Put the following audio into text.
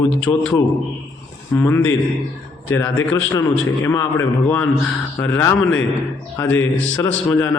ચોથું મંદિર જે રાધેકૃષ્ણનું છે, એમાં આપણે ભગવાન રામને આજે સરસ મજાના.